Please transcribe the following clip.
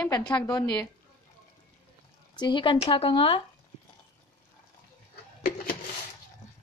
Kan thlak dawn ni. Chi hi kan thlak anga.